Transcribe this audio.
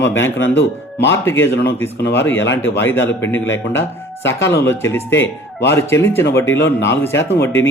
Bank నందు mortgage రుణం తీసుకున్న వారు ఎలాంటి వాయిదాలు పెండింగ్ లేకుండా సకాలంలో చెల్లిస్తే వారు చెల్లించిన వడ్డీలో 4% వడ్డీని.